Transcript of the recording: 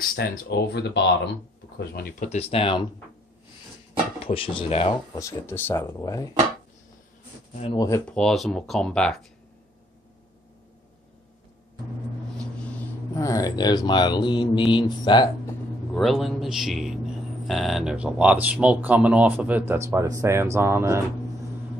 Extends over the bottom because when you put this down, it pushes it out. Let's get this out of the way. And we'll hit pause and we'll come back. All right, there's my lean, mean, fat grilling machine. And there's a lot of smoke coming off of it. That's why the fan's on. And